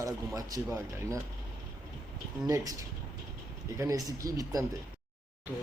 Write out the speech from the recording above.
তারা ঘুমাচ্ছে বা জানি না। নেক্সট এখানে এসেছি কী বৃত্তান্তে। তো।